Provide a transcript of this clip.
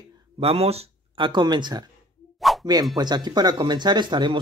Vamos a comenzar. Bien, pues aquí para comenzar estaremos